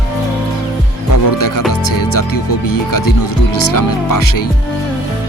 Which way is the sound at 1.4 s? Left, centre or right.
Left.